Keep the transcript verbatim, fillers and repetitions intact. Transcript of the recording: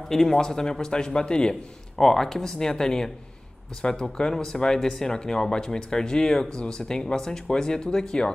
Ele mostra também a porcentagem de bateria. Ó, aqui você tem a telinha, você vai tocando, você vai descendo, aqui, ó, batimentos cardíacos, você tem bastante coisa e é tudo aqui, ó.